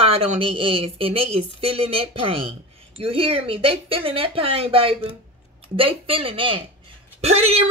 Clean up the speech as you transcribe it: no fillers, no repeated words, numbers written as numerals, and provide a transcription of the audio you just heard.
Hard on their ass, and they is feeling that pain. You hear me? They feeling that pain, baby. They feeling that. Put it in.